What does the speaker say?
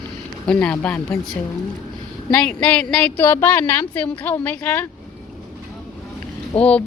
หัวหน้าบ้านเพิ่นสูง ในตัวบ้านน้ำซึมเข้าไหมคะ โอ้